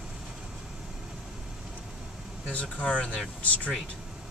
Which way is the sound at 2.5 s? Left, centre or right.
Left.